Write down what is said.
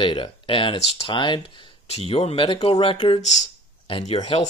Data, and it's tied to your medical records and your health.